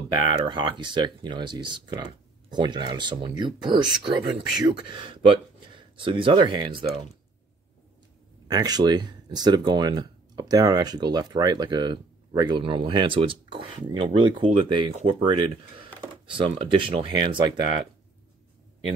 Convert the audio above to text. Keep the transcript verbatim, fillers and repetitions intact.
Bat or hockey stick, you know, as he's gonna point it out at someone, you purse scrubbing puke. But so these other hands, though, actually, instead of going up, down, I actually go left, right, like a regular normal hand. So it's, you know, really cool that they incorporated some additional hands like that.